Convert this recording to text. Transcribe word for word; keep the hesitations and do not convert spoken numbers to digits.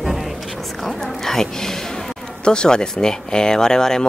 なられてますか？はい。当初はですね、えー、我々も